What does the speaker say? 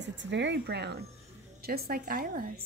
It's very brown, just like Isla's.